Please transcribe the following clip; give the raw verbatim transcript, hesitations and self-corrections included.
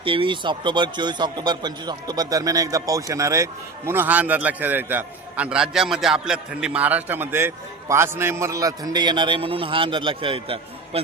तेवीस ऑक्टोबर, चोवीस ऑक्टोबर, पंचवीस ऑक्टोबर दरम्यान एकदा पाऊस येणार आहे, म्हणून हा अंदाज लक्षात घ्यायचा. आणि राज्यामध्ये आपल्या थंडी, महाराष्ट्रामध्ये पाच नोव्हेंबरला थंडी येणार आहे, म्हणून हा अंदाज लक्षात घ्यायचा. पण.